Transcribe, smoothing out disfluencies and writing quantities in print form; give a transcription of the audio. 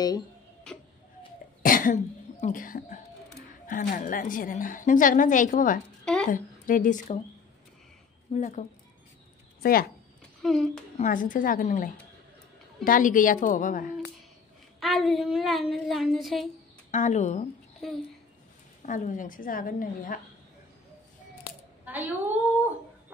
हानानै लानोसै आरोना। नों जागोन ना जाया बेखौ बाबा? रेडिसखौ मुलाखौ जाया? माजोंथो जागोन नोंलाय? दालि गैयाथ' बाबा। आलुजों जानोसै। आलु? आलुजोंसो जागोन नो बेहा। आयु।